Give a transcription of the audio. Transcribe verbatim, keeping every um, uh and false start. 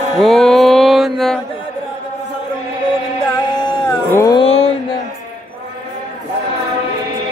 Govinda Govinda. Govinda.